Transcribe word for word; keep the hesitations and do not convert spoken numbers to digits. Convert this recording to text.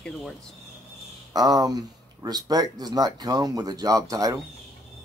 Hear the words. Um, respect does not come with a job title.